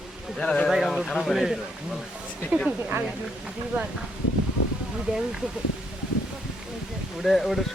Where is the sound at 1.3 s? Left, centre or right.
Centre.